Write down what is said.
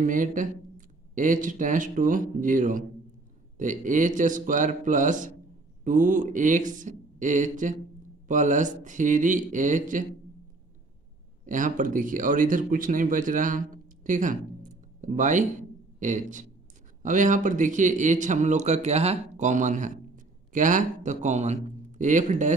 Limit h tends to 0, तो h square plus 2xh plus 3h, यहाँ पर देखिए और इधर कुछ नहीं बच रहा, ठीक है, बाई एच। अब यहाँ पर देखिए एच हम लोग का क्या है, कॉमन है, क्या है तो कॉमन, एफ।